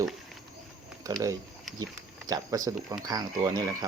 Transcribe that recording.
ก็เลยหยิบจับวัสดุข้างๆตัวนี่แหละครับ